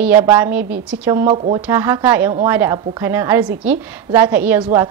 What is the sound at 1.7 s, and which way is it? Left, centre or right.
A woman's voice, centre.